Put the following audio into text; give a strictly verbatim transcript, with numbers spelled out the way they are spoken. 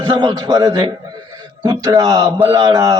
સમક્ષ ફરે છે. કૂતરા, બલાડા.